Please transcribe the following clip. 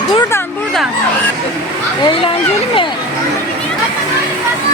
Buradan, buradan. Eğlenceli mi?